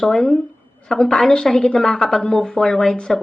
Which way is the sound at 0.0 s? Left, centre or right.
Centre.